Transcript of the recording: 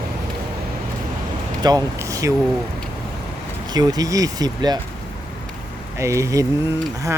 จองคิว คิวที่ 20 แล้ว ไอหิน